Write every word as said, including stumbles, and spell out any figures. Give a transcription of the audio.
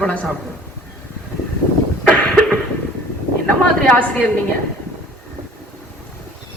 பழம் சாப்பிடுவேன். என்ன மாதிரி ஆசிரியர் நீங்க?